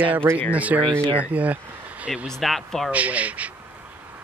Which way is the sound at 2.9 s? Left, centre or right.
Right.